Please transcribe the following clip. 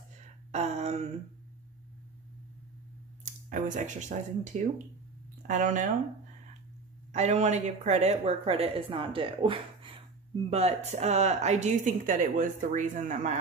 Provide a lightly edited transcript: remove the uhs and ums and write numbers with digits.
I was exercising too. I don't know. I don't want to give credit where credit is not due. But I do think that it was the reason that my